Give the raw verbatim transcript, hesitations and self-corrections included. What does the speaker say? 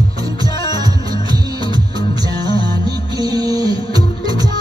Janaki Janaki.